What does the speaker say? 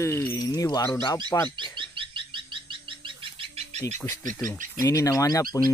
Ini baru dapat tikus tuh. Ini namanya.